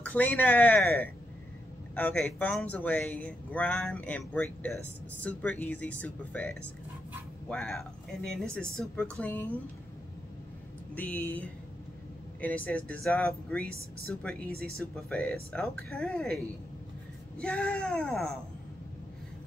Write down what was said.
Cleaner. Okay, foams away grime and brake dust. Super easy, super fast. Wow. And then this is super clean. And it says dissolve grease, super easy, super fast. Okay. Yeah.